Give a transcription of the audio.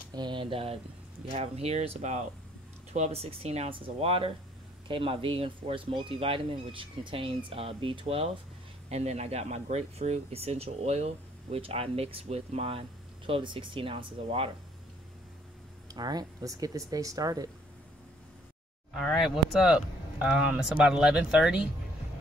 And you have them here. It's about 12 to 16 ounces of water. Okay, my Vegan Force multivitamin, which contains B12. And then I got my grapefruit essential oil, which I mix with my 12 to 16 ounces of water. All right, let's get this day started. All right, what's up? It's about 11:30.